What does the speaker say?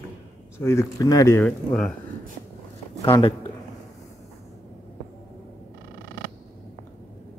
So இதுக்கு பின்னாடி ஒரு காண்டாக்ட்.